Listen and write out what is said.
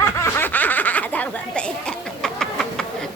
ตั้งสติ